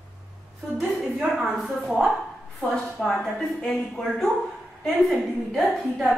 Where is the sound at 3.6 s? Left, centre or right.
Centre.